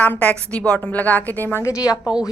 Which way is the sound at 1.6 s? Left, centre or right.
Left.